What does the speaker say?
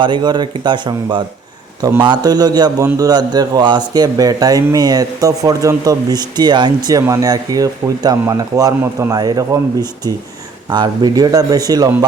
বাড়িঘরের কিতা সংবাদ। তো মাত অইলো গিয়া বন্ধুরা, দেখো আজকে বেটাইমে এত পর্যন্ত বৃষ্টি আনছে, মানে আর কি কইতাম, মানে কওয়ার মতো না, এরকম বৃষ্টি। আর ভিডিওটা বেশি লম্বা।